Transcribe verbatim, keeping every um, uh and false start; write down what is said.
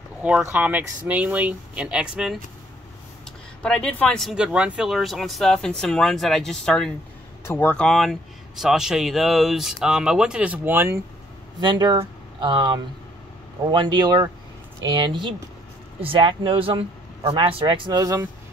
Horror comics mainly, and X-Men. But I did find some good run fillers on stuff and some runs that I just started to work on. So I'll show you those. Um, I went to this one vendor, um, or one dealer, and he, Zach knows him, or Master X knows him.